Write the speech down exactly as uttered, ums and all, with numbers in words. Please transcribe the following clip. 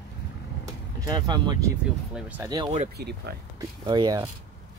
I'm trying to find more G Fuel flavors. I didn't order PewDiePie. Oh yeah.